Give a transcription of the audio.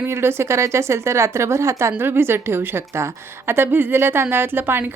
नीर डोसे करायचे असेल तर रात्रभर हा तांदूळ भिजत ठेवू शकता. आता भिजलेल्या तांदळातलं पाणी.